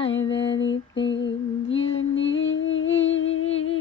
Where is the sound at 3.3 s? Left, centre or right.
Centre.